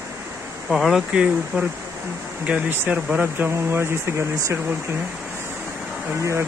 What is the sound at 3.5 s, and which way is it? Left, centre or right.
Speech, right.